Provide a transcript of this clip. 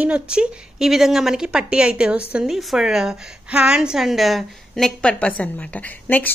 వచ్చి ఈ విధంగా మనకి పట్టి అయితే వస్తుంది for hands and neck purpose అనమాట. నెక్స్ట్.